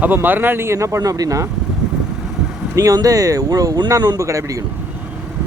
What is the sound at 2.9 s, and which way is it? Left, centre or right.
Speech, right.